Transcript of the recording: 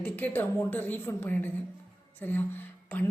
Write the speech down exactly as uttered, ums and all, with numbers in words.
Ticket அமௌண்ட்டை refund பண்ணிவிடுங்க, சரியா?